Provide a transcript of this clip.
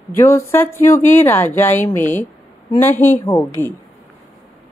जो सतयुगी राजाई में नहीं होगी।